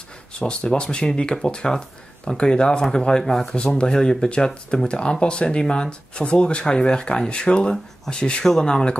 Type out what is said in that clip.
Zoals de wasmachine die kapot gaat. Dan kun je daarvan gebruik maken zonder heel je budget te moeten aanpassen in die maand. Vervolgens ga je werken aan je schulden. Als je je schulden namelijk